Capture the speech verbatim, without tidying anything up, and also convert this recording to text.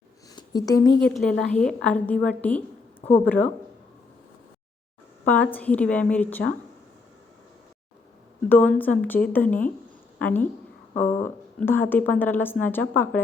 इथे मी घेतलेलं आहे अर्धी वाटी खोबरं, पाच हिरव्या मिरच्या, दोन चमचे धने आणि दहा ते पंधरा लसणाच्या पाकळ्या.